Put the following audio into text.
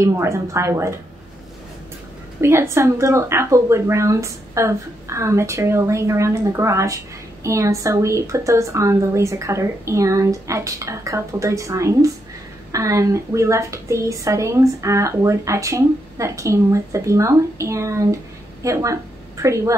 More than plywood. We had some little applewood rounds of material laying around in the garage, and so we put those on the laser cutter and etched a couple designs. We left the settings at wood etching that came with the Beamo, and it went pretty well.